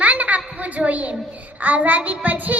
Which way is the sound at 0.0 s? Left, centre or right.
Right.